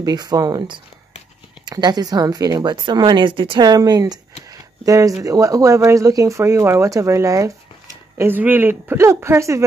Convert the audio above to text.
Be found. That is how I'm feeling. But someone is determined. There's whoever is looking for you or whatever life is really, look, persevere.